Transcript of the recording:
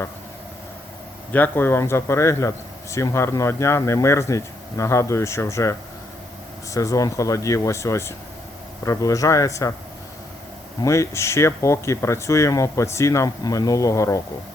Дякую вам за перегляд. Всім гарного дня, не мерзніть. Нагадую, що вже сезон холодів ось-ось приближається. Ми ще поки працюємо по цінам минулого року.